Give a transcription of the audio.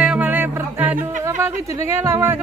Malah anu apa aku jenenge lawak.